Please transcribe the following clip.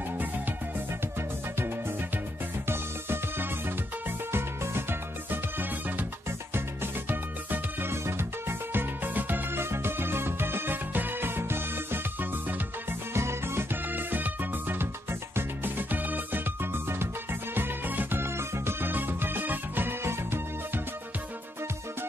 (no speech)